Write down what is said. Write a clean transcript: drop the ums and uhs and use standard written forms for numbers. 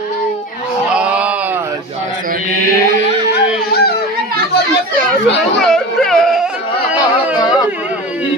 আজ আসনি।